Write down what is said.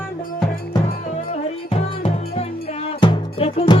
Panduranga, Hari Panduranga, Rakhuma.